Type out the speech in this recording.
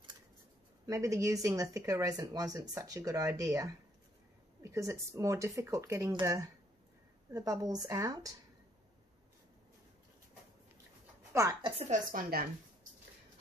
Maybe using the thicker resin wasn't such a good idea because it's more difficult getting the bubbles out. Right, that's the first one done.